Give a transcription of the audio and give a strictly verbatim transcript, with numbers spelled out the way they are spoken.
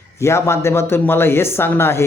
या माध्यमातून मला हेच सांगणं आहे.